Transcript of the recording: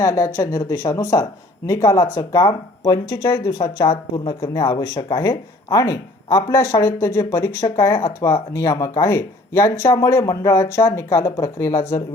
न्यायालयाच्या निर्देशानुसार निकालाचं काम 45 दिवसाच्या आत पूर्ण करणे आवश्यक आहे. आणि आपल्या शाळेत जे परीक्षक आहे अथवा नियामक आहे यांच्यामुळे मंडळाच्या निकाल प्रक्रियेला जर